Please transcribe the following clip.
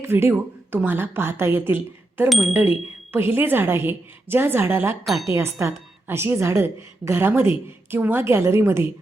Video तुम्हाला पाहता येतील. तर मंडळी, पहिले झाड आहे ज्या झाडाला काटे असतात. अशी झाडं घरामध्ये किंवा गॅलरीमध्ये.